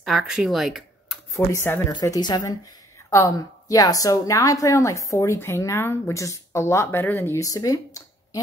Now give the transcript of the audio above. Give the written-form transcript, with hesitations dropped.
Actually like 47 or 57. Yeah, so now I play on like 40 ping now, which is a lot better than it used to be.